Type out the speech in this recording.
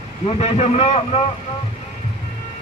ఈ దేశంలో.